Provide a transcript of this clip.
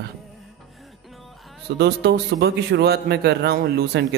सो दोस्तों, सुबह की शुरुआत मैं कर रहा हूँ लूसेंट के।